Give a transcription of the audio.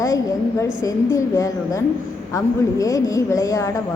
எங்கள் செந்தில் வேலனுடன் அம்புலியே நீ விளையாட வா.